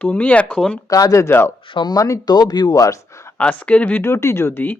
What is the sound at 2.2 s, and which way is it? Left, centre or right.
Speech, left.